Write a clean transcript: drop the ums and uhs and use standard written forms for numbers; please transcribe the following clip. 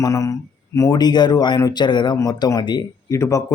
మనం మోడీ గారు ఆయన వచ్చారు కదా, మొత్తం అది ఇటు పక్క.